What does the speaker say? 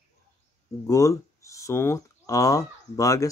گوٚل سونٛتھ آو باغس۔